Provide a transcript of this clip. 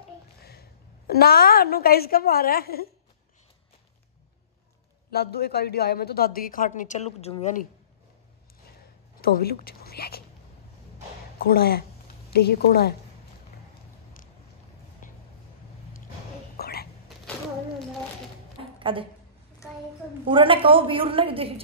ना, नु का इसका मारा है। लादू एक आइडिया आया, मैं तो दादी की खाट नीचे लुक जाऊंगी, नहीं तो भी लुक जाऊंगी। मम्मी आ गई। कौन आया? देखिए कौन आया, कौन है? कह दे। उरे ने कहो भी, उरे ने देखिए।